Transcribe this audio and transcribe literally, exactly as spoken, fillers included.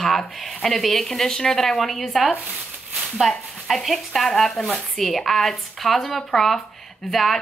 Have an Aveda conditioner that I want to use up, but I picked that up, and let's see, at Cosmoprof, that